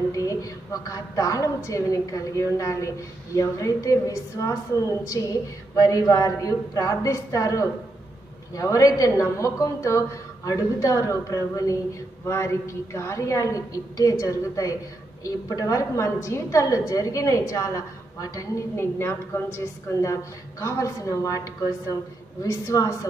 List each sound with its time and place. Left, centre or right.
0.1 s a woman's voice: left
18.8 s a woman's voice: left
22.4 s a woman's voice: left